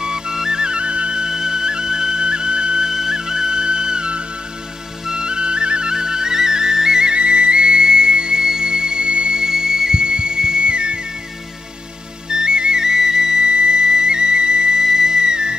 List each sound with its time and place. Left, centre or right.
0.0 s flute: centre
0.6 s music: right
1.2 s music: right
2.9 s music: centre
5.0 s flute: right
7.2 s music: right
12.4 s whistle: right